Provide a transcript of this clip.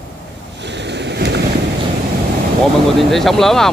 Ủa, mọi người nhìn thấy sóng lớn không?